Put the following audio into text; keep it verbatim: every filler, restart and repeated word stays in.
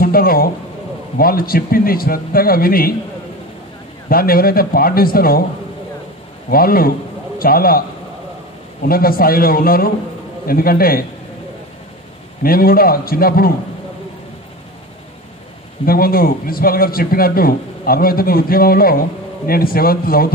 ఉంటారో వాళ్ళు చెప్పింది శ్రద్ధగా విని దాన్ని ఎవరైతే పాటిస్తారో వాళ్ళు చాలా ఉన్నత స్థాయిలో ఉన్నారు. ఎందుకంటే మేము కూడా చిన్నప్పుడు ఇంతకుముందు ప్రిన్సిపాల్ గారు చెప్పినట్టు అరవై తొమ్మిది ఉద్యమంలో నేను సెవెంత్ చదువుతున్నా.